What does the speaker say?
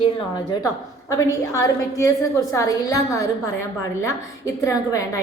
Knowledge കേട്ടോ. അപ്പോൾ ഇനി ആരും മെറ്റീരിയൽസിനെ കുറിച്ച് അറിയില്ല എന്നാരും പറയാൻ പാടില്ല. ഇത്ര നമുക്ക് വേണ്ട.